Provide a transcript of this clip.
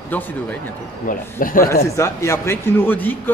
Dans 6 degrés bientôt. Voilà. Voilà, c'est ça. Et après, qui nous redit.